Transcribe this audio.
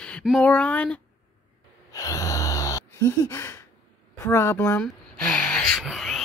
Moron. Problem.